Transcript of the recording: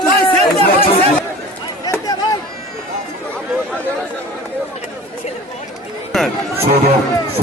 Sourav.